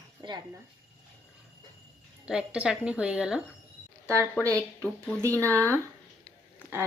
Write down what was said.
রান্না। তো একটা চাটনি হয়ে গেল। তারপরে একটু পুদিনা আর